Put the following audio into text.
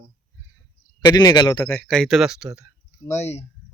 कधी निघाला होता काय? काय इथंच असतो आता? नाही.